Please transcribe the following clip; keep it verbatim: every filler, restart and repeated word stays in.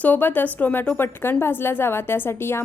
सोबतच टोमॅटो पटकन भाजला जावा त्यासाठी या.